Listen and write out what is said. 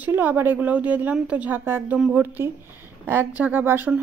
ছিল, আবার এগুলোও দিয়ে দিলাম। তো ঝাঁকা একদম ভর্তি, এক ঝাঁকা বাসন।